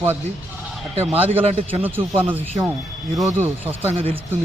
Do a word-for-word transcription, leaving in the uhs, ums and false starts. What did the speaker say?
అంటే మాదిగలంటే చిన్న చూపు అన్న విషయం ఈరోజు స్పష్టంగా తెలుస్తుంది.